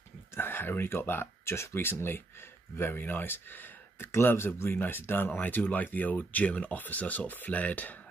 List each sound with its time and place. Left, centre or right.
0.3 s speech: left